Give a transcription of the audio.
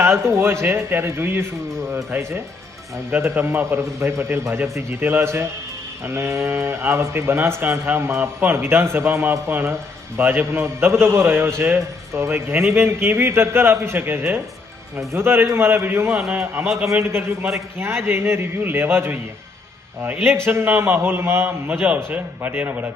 ચાલતું હોય છે ત્યારે જોઈએ શું થાય છે. ગત ટર્મમાં પરબતભાઈ પટેલ ભાજપથી જીતેલા છે અને આ વખતે બનાસકાંઠામાં પણ વિધાનસભામાં પણ ભાજપનો દબદબો રહ્યો છે. તો હવે ગેનીબેન કેવી ટક્કર આપી શકે છે, જોતા રહેજો મારા વિડીયોમાં અને આમાં કમેન્ટ કરજો કે મારે ક્યાં જઈને રિવ્યૂ લેવા જોઈએ. ઇલેક્શનના માહોલમાં મજા આવશે. ભાટિયાના ભડાકા.